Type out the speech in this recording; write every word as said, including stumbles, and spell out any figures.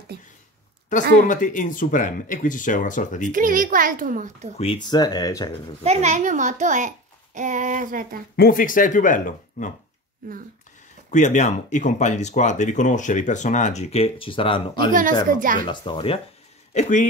Trasformati in Super M. E qui ci c'è una sorta di eh, Scrivi qua il tuo motto. Quiz. Eh, cioè, Per me il mio motto è... Eh, aspetta. Moonfix è il più bello. No. No. Qui abbiamo i compagni di squadra, devi conoscere i personaggi che ci saranno all'interno della storia. E qui